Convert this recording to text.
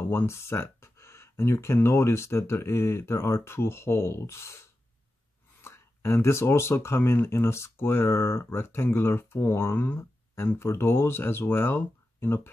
One set. And you can notice that there are two holes. And this also come in a square rectangular form, and for those as well in a